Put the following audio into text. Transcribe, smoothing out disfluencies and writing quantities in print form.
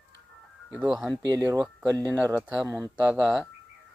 ಇದು ಹಂಪಿಯಲ್ಲಿರುವ ಕಲ್ಲಿನ ರಥ ಮುಂತಾದ.